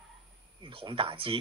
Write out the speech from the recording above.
共同打击。